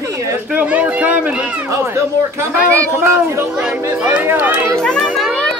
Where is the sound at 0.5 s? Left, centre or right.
Centre.